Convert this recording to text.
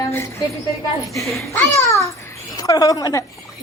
पेटी तरी काढायची. पळव म्हणा.